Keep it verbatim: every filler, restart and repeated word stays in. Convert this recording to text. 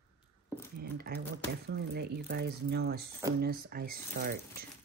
And I will definitely let you guys know as soon as I start.